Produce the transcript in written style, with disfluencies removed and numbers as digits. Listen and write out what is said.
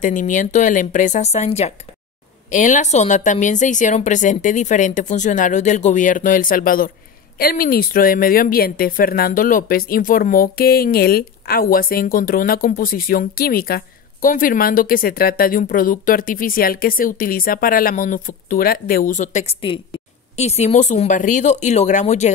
Mantenimiento de la empresa Sanyak. En la zona también se hicieron presentes diferentes funcionarios del gobierno de El Salvador. El ministro de Medio Ambiente, Fernando López, informó que en el agua se encontró una composición química, confirmando que se trata de un producto artificial que se utiliza para la manufactura de uso textil. Hicimos un barrido y logramos llegar.